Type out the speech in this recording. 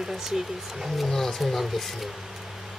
らしいです。まあそうなんですよ。